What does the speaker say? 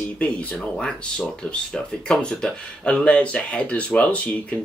and all that sort of stuff. It comes with a laser head as well, so you can